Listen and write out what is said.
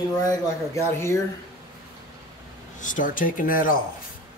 Rag like I got here, start taking that off.